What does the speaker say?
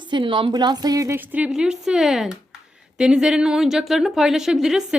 Senin ambulansa yerleştirebilirsin. Deniz Eren'in oyuncaklarını paylaşabiliriz.